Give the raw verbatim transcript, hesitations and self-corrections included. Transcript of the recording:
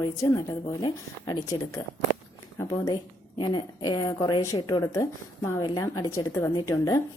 ഒഴിച്ച് നല്ലതുപോലെ അടിച്ചെടുക്കുക. അപ്പോൾ ദേ ഞാൻ കുറേശ്ശെ ഇട്ട് കൊടുത്ത് മാവെല്ലാം അടിച്ചെടുത്ത് വന്നിട്ടുണ്ട്.